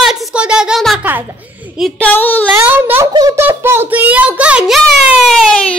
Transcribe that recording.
Se esconder dentro da casa. Então o Léo não contou ponto e eu ganhei!